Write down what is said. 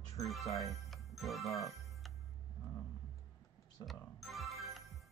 Troops I build up. So.